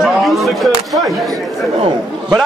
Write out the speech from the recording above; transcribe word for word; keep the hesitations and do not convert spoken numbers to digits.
You used to cut fights. But